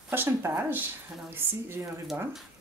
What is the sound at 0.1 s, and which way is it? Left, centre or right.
Speech, right.